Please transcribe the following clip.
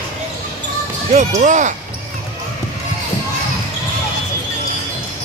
Good block.